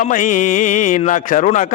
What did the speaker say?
మైన క్షరుణ.